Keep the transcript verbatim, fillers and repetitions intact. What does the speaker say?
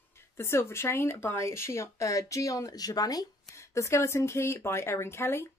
The Silver Chain by Shion, uh, Gion Jabani. The Skeleton Key by Erin Kelly.